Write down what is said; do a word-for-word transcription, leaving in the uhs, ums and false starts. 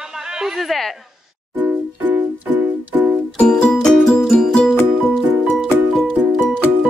Whose is that?